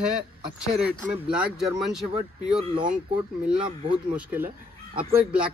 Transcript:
है अच्छे रेट में black German shepherd pure long coat मिलना बहुत मुश्किल है। आपको एक ब्लैक।